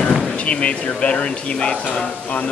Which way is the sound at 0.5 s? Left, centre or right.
Left.